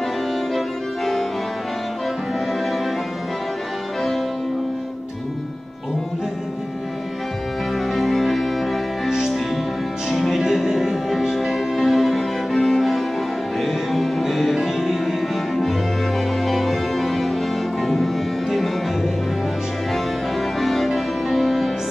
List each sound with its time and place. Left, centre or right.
0.6 s music: centre
7.9 s music: centre
20.5 s music: centre